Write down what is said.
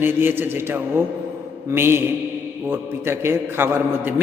দিয়েছে, যেটা ও মেয়ে ওর পিতাকে খাবার মধ্যে।